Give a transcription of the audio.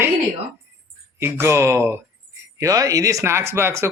ఇగో ఇగో ఇది snacks box.